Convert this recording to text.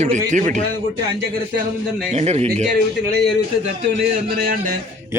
தீப்பெட்டி. குட்டி அஞ்ச கருத்து அனுமந்தன்னை எங்க இருக்கீங்க? நெஞ்சறிவித்து நிலை அறிவித்து தத்துவ நிலை அந்தனையாண்ட.